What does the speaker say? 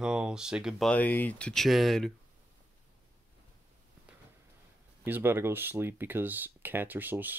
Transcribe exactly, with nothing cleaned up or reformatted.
Oh, say goodbye to Chad. He's about to go sleep because cats are so